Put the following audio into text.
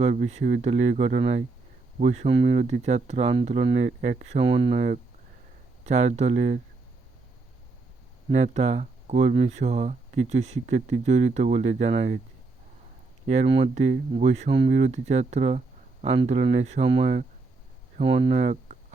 বিশ্ববিদ্যালয়ের ঘটনায় বৈষম্যবিরোধী ছাত্র আন্দোলনের এক সমন্বয়ক, চার দলের নেতা কর্মীসহ কিছু শিক্ষার্থী জড়িত বলে জানা গেছে। এর মধ্যে বৈষম্যবিরোধী ছাত্র আন্দোলনের সমন্বয়ক।